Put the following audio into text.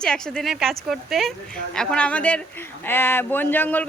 100 দিনের কাজ করতে। এখন আমাদের বন জঙ্গল।